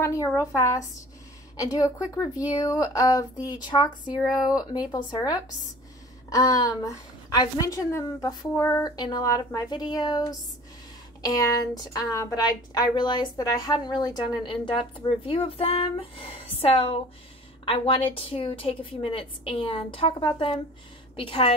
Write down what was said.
On here real fast and do a quick review of the ChocZero maple syrups. I've mentioned them before in a lot of my videos, and but I realized that I hadn't really done an in-depth review of them, so I wanted to take a few minutes and talk about them because